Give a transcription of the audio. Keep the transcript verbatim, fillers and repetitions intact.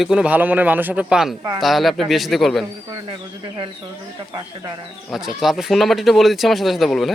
কোনো ভালো মনের মানুষ আপনি পান, তাহলে আপনি বিয়ে শাদী করবেন? সঙ্গী করে নেবো যদি হেল্প সহযোগিতা পাশে দাঁড়ায়। আচ্ছা, তো আপনার ফোন নাম্বারটি একটু বলে দিচ্ছি, আমার সাথে সাথে বলবেন, হ্যাঁ?